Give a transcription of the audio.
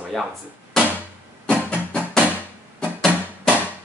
么样子。